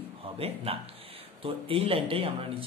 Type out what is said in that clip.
হবে না। তো এই লাইনটাই আমরা নিচে।